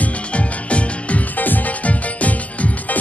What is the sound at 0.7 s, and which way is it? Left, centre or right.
Music, left.